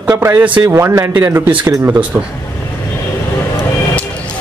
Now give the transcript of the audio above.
का प्राइस है सिर्फ 199 रुपीज़ की रेंज में दोस्तों।